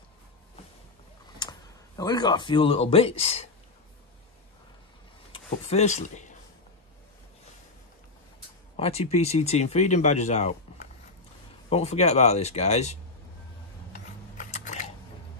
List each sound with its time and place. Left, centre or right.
1.4 s tick-tock: centre
2.0 s speech: centre
5.3 s speech: left
8.7 s speech: left
11.7 s speech: left
13.9 s mechanisms: left